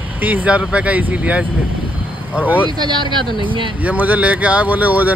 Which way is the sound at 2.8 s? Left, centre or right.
Centre.